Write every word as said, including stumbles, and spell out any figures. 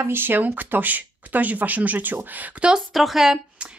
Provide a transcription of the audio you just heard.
się ktoś, ktoś w Waszym życiu. Kto z trochę